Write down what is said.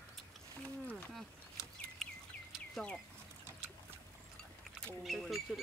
ចក អូយ។